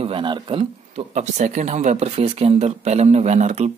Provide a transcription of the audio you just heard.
Van आर्कल। तो अब second हम वेपर फेज के अंदर पहले हमने वैन आर्कल।